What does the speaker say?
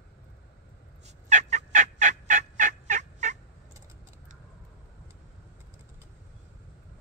(no speech)